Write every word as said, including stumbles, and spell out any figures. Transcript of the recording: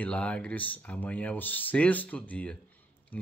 Milagres. Amanhã é o sexto dia.